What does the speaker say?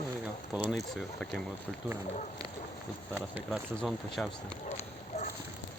Полуницею, такими от культурами. Тут зараз якраз сезон почався.